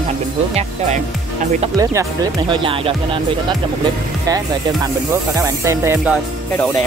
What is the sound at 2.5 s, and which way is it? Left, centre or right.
Speech, centre.